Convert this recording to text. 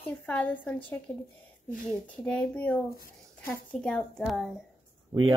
To Father Son Chicken Review. Today we are testing out the. We